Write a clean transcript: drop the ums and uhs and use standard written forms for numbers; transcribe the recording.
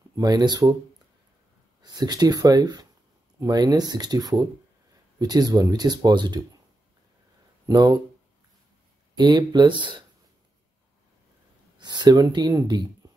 minus 4, 65 minus 64, which is 1, which is positive. Now A plus 17D.